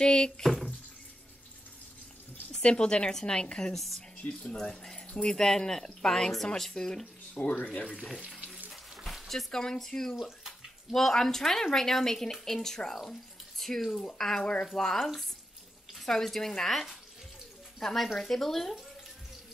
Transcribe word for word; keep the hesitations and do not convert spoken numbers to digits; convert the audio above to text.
Jake. Simple dinner tonight because Cheap tonight. We've been buying so much food. Just ordering every day. Just going to, well, I'm trying to right now make an intro to our vlogs. So I was doing that. Got my birthday balloon.